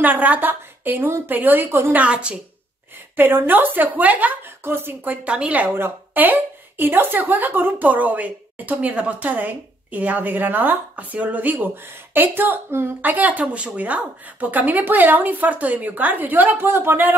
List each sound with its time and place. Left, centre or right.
0.0 s speech: right
2.0 s a woman's voice: centre
3.2 s speech: right